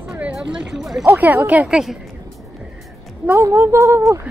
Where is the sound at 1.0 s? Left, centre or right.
Right.